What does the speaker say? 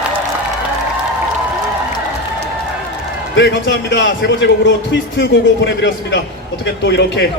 네, 감사합니다. 세 번째 곡으로 Twist Go Go 보내드렸습니다. 어떻게 또 이렇게.